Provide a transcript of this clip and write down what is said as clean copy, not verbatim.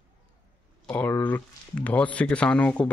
और बहुत से किसानों को।